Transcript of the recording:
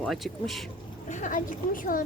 O acıkmış. Acıkmış.